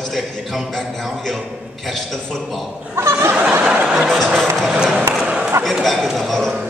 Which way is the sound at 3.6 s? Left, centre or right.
Centre.